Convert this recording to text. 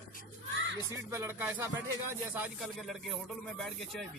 ये सीट पे लड़का ऐसा बैठेगा जैसा आजकल के लड़के होटल में बैठ के चाय।